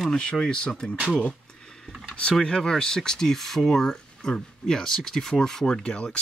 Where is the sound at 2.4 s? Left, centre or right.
Centre.